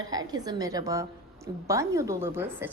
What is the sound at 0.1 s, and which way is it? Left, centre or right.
A woman's voice, centre.